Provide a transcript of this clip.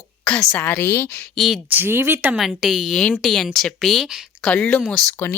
ఒక్కసారి ఈ జీవితం అంటే ఏంటి అని చెప్పి కళ్ళు మూసుకొని.